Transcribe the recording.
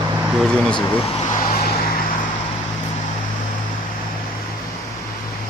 Gördüğünüz gibi.